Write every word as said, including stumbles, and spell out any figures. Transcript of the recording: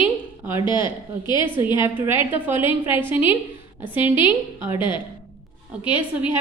Order. Okay, so you have to write the following fraction in ascending order. Okay, so we have.